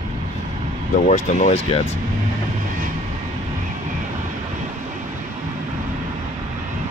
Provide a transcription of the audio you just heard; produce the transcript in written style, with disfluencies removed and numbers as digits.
the worse the noise gets.